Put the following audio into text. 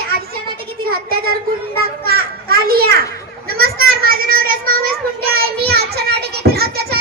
आजच्या नाटिकेतील अत्याचार गुंडा कालिया. नमस्कार, माझे नाव रेश्मा उमेश कुंटे आहे. मी आजच्या नाटिकेतील अत्याचार.